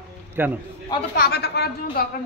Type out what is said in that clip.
কেন? অত পা ব্যথা করার জন্য দরকার।